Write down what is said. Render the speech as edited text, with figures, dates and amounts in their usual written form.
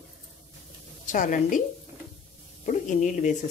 చాలండి. ఇప్పుడు ఈ నీళ్ళు వేసేసుకుందాం.